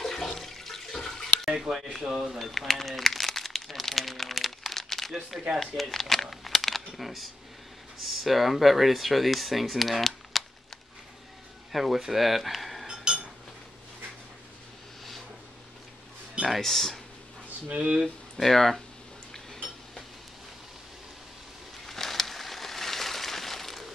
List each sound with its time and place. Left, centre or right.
0.0 s toilet flush: centre
1.5 s speech: centre
2.3 s speech: centre
3.0 s crumpling: centre
5.6 s speech: centre
12.8 s a sound: centre
16.4 s speech: centre
17.6 s speech: right
18.0 s speech: centre
19.3 s a sound: centre
21.8 s a sound: centre